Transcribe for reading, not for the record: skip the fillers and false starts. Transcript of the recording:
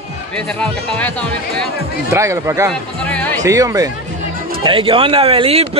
Bien cerrado que estaba allá, estaba abierto allá. Tráigalo para acá. Sí, hombre. Ey, ¿qué onda, Felipe?